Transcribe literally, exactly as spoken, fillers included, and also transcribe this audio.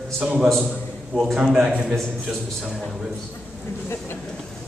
Some of us will come back and visit just for some more ribs.